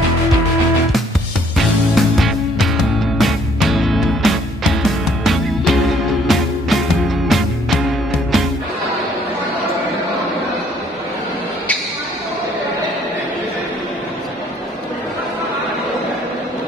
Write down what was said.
(no speech)